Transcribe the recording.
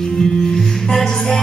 I just